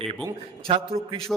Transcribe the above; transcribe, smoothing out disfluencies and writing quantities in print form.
এবং ছাত্র কৃষক।